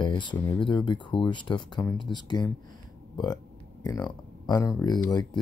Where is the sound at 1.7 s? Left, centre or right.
Centre.